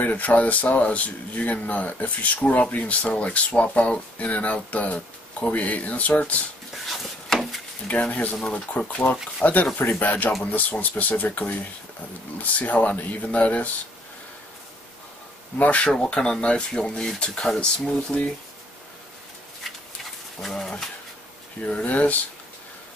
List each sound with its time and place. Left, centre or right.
0.0 s speech: left
8.1 s speech: left
8.4 s speech: centre
9.0 s speech: left
12.5 s speech: left
15.5 s speech: left
15.9 s speech: centre
20.4 s speech: centre
21.6 s speech: left